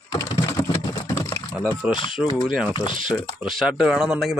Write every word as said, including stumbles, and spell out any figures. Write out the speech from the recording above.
നല്ല fresh കൂരിയാണ്. Fresh ഫ്രഷായിട്ട് വേണമെന്നുണ്ടെങ്കിൽ.